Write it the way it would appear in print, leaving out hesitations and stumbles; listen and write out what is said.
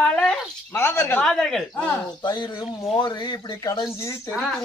மாதர்கள். மாதர்கள். தயிர் மோர் இப்படி கடைஞ்சி தெரு.